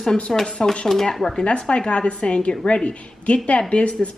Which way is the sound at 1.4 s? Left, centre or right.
Left.